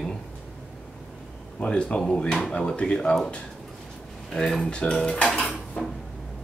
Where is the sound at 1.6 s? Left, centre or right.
Left.